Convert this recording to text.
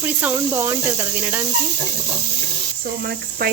ఇప్పుడు ఈ సౌండ్ బాగుంటుంది కదా వినడానికి. సో మనకి.